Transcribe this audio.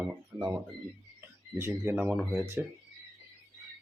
Machine থেকে নামানো হয়েছে।